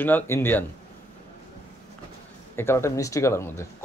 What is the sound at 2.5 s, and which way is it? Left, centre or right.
Speech, centre.